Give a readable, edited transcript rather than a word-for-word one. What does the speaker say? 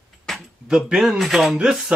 The bins on this